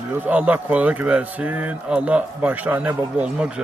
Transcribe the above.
Allah kolaylık versin. Allah başta anne baba olmak üzere.